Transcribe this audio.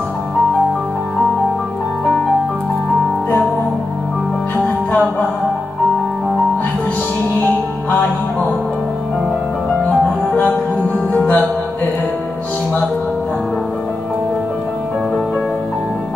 でもあなたは私に愛もままなくなってしまった。